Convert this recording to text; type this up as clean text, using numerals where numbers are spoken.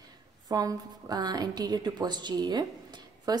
From anterior to posterior. First